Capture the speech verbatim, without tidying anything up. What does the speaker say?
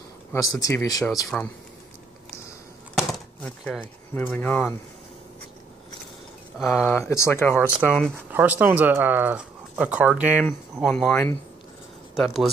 That's the T V show it's from. Okay, moving on. Uh, it's like a Hearthstone. Hearthstone's a, a, a card game online that Blizzard.